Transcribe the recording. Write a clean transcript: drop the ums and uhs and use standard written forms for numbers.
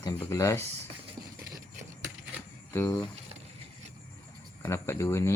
Tempered glass tu akan dapat dua ni.